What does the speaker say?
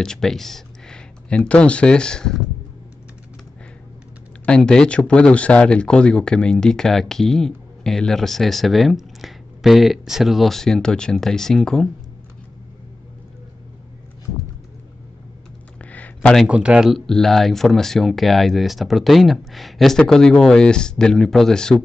HBase. Entonces, de hecho, puedo usar el código que me indica aquí, el RCSB P02185, para encontrar la información que hay de esta proteína. Este código es del UniProt de sub.